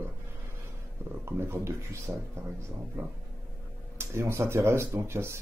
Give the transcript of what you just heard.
comme la grotte de Cussac par exemple. Et on s'intéresse donc à